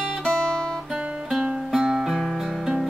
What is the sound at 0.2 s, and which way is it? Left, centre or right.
Guitar, centre.